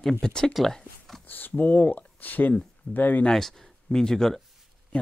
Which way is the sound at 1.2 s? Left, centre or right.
Left.